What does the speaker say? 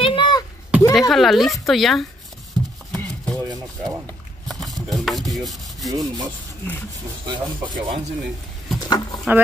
Déjala listo ya. Todavía no acaban. Realmente yo nomás los estoy dejando para que avancen. A ver.